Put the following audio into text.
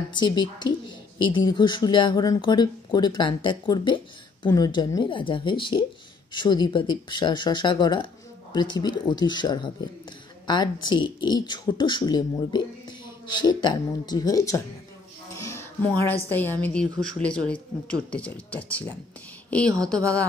যে ব্যক্তি এই দীর্ঘ শূলে আহরণ করে করে প্রাণত্যাগ করবে, পুনর্জন্মে রাজা হয়ে সে শশাগড়া পৃথিবীর অধীশ্বর হবে। আর যে এই ছোট শূলে মরবে সে তার মন্ত্রী হয়ে জন্মাবে। মহারাজ, তাই আমি দীর্ঘ শূলে চড়তে চাচ্ছিলাম। এই হতভাগা।